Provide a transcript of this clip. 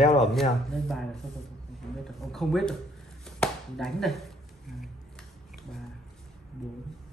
Đeo ẩm nhỉ? Lên bài là thôi, thôi, thôi, không biết được, ông không biết được. Tôi đánh đây. 2, 3, 4.